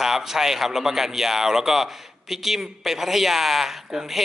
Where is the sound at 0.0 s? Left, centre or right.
Centre.